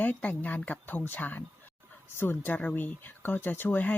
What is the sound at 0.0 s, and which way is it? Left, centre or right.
Speech, left.